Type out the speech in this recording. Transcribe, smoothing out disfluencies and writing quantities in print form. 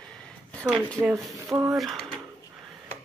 Soldier 4.